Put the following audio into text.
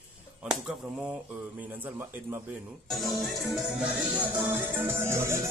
En tout cas, vraiment, mena nzala ma aide ma beno.